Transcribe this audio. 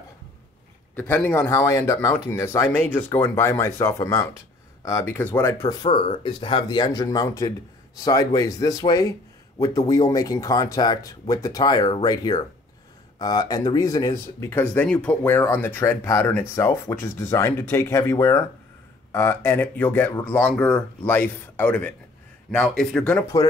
Depending on how I end up mounting this, I may just go and buy myself a mount, because what I'd prefer is to have the engine mounted sideways this way with the wheel making contact with the tire right here. And the reason is because then you put wear on the tread pattern itself, which is designed to take heavy wear, and you'll get longer life out of it. Now, if you're going to put it